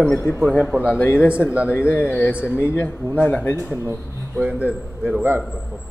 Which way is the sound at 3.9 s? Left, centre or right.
Right.